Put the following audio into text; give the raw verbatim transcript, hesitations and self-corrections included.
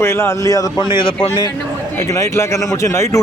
எல்லாம் அள்ளி அதை பண்ணி இதை பண்ணி நைட்லாம் கண்ணு முடிச்சு நைட்.